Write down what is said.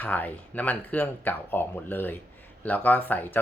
ถ่ายน้ำมันเครื่องเก่าออกหมดเลย แล้วก็ใส่เจ้า